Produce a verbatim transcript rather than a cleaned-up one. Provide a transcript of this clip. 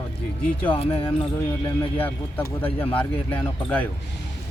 જી જી ચો અમે એમનો જોયું એટલે અમે જ્યાં ગોતતા ગોતતા જ્યાં માર્ગે એટલે એનો પગાયો.